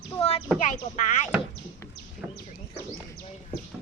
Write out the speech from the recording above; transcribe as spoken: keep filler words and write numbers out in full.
ตัวใหญ่กว่าป้าอีก